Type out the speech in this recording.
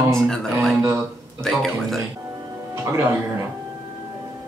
And then, like, they go with it. I'll get out of your hair now.